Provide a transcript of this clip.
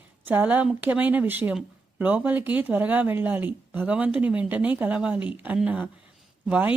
చాలా ముఖ్యమైన విషయం. లోపలికి త్వరగా వెళ్ళాలి, భగవంతుని వెంటనే కలవాలి అన్న వాయి.